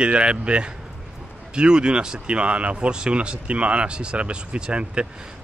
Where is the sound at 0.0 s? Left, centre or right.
Right.